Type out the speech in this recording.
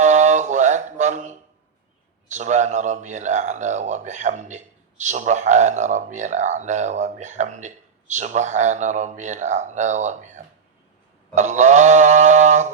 Akbar. Subhana rabbiyal a'la wa bihamdih. Subhana rabbiyal a'la wa bihamdih. Subhana rabbiyal a'la wa bihamdih. Allahu.